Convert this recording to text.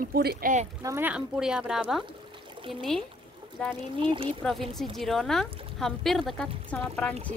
Namanya Empuriabrava ini, dan ini di provinsi Girona, hampir dekat sama Prancis.